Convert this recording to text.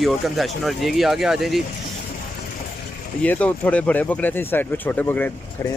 और कंसेशन और ये आगे आ जाए जी। ये तो थोड़े बड़े बकरे थे, इस साइड पे छोटे बकरे खड़े हैं।